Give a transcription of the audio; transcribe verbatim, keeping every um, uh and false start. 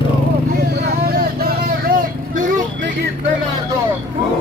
دروغ می‌گید به مردم.